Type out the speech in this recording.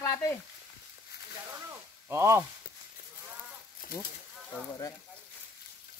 Pelatih. Oh. Rek.